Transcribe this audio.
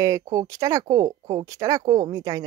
こう来たらこう、こう来たらこうみたいな。